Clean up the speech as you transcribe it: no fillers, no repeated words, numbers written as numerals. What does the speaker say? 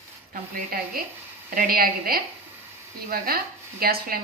ಕಂಪ್ಲೀಟಾಗಿ ರೆಡಿಯಾಗಿದೆ. ಇವಾಗ ಗ್ಯಾಸ್ ಫ್ಲೇಮ್.